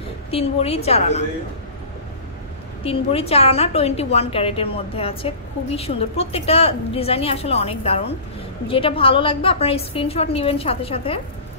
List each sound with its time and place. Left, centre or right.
0.3 s a woman's voice: centre
2.8 s a woman's voice: centre